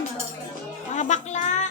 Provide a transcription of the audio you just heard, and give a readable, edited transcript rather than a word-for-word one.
Mga bakla.